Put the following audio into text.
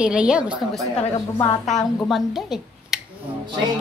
Si Leia, gustong-gusto talaga bumata ang gumanda eh. Shane.